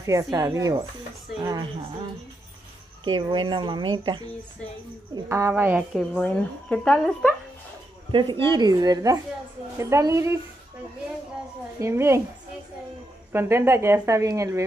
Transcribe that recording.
Gracias a Dios. Sí, señor. Ajá. Qué bueno, mamita. Sí, señor. Ah, vaya, qué bueno. ¿Qué tal está? Este es Iris, ¿verdad? Sí, así es. ¿Qué tal, Iris? Pues bien, gracias a Dios. Bien, bien. Sí, señor. Contenta que ya está bien el bebé.